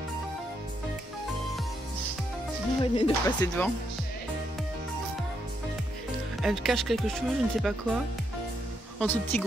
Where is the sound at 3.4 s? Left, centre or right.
Centre.